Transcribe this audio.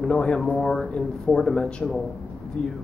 Know him more in four-dimensional view.